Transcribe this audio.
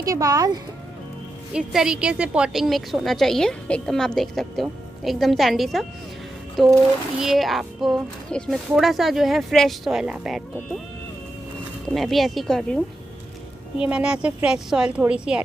के बाद इस तरीके से पॉटिंग मिक्स होना चाहिए, एकदम आप देख सकते हो एकदम सैंडी सा। तो ये आप इसमें थोड़ा सा जो है फ्रेश सॉइल आप ऐड कर दो। तो मैं भी ऐसी कर रही हूँ, ये मैंने ऐसे फ्रेश सॉइल थोड़ी सी ऐड।